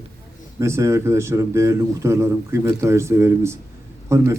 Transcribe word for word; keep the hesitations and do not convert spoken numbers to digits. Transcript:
Mesai arkadaşlarım, değerli muhtarlarım, kıymetli hayırseverimiz, hanımefendi.